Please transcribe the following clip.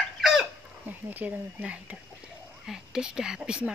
Nah, ini dia teman-teman. Nah, itu. Nah, dia sudah habis makan.